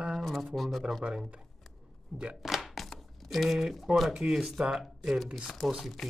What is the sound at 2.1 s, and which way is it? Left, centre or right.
Speech, centre.